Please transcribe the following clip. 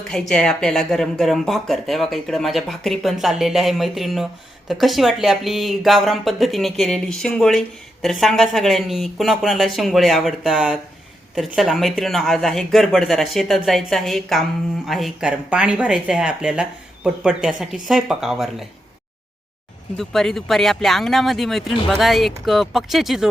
खायची आहे आपल्याला गरम गरम भाकर. तर बघा, इकडं माझ्या भाकरी पण चाललेल्या आहे मैत्रिणींनो. तर कशी वाटली आपली गावरान पद्धतीने केलेली शिंगोळी? तर सांगा सगळ्यांनी, कुणाकुणाला शिंगोळी आवडतात? तर चला मैत्रिणी, आज आहे गडबड, जरा शेतात जायचं आहे, काम आहे, कारण पाणी भरायचं आहे आपल्याला पटपट, त्यासाठी स्वयंपाक आवरलाय. दुपारी दुपारी आपल्या अंगणामध्ये मैत्रीण बघा एक पक्षाची जोड.